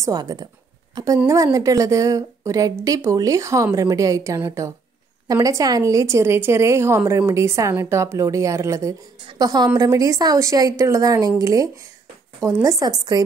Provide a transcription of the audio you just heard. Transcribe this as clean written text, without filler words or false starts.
സ്വാഗതം. അപ്പം ഇന്ന് വന്നിട്ടുള്ളത് ഒരു അടിപൊളി ഹോം റെമഡി ആയിട്ടാണ് കേട്ടോ. നമ്മുടെ ചാനലിൽ ചെറിയ ചെറിയ ഹോം റെമഡീസ് ആണ് കേട്ടോ അപ്ലോഡ് ചെയ്യാറുള്ളത്. അപ്പോൾ ഹോം റെമഡീസ് ആവശ്യമായിട്ടുള്ളതാണെങ്കിൽ ഒന്ന് സബ്സ്ക്രൈബ്